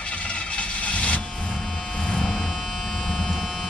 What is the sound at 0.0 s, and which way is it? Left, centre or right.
Vehicle, left.